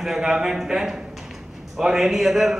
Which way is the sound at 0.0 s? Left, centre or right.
Centre.